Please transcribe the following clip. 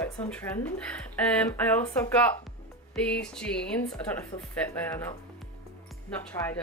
It's on trend. I also got these jeans. I don't know if they'll fit me or not. Not tried